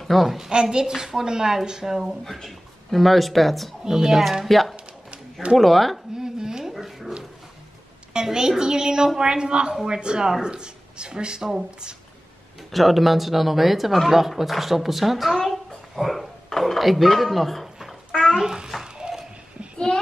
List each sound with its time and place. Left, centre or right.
0.0 s a woman's voice: centre
0.5 s a woman's voice: right; by 2.1 s centre
2.2 s speech: centre
3.8 s speech: centre
4.5 s a sound: centre
5.1 s a sound: right
5.6 s speech: centre
6.1 s a sound: right
6.7 s dog: centre
8.1 s a woman's voice: right
12.7 s a child's voice: centre
18.3 s a woman's voice: right